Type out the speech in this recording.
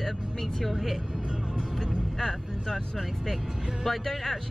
A meteor hit the Earth and the dinosaurs went extinct. But I don't actually